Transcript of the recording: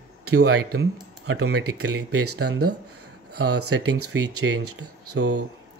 Queue item automatically based on the settings we changed. So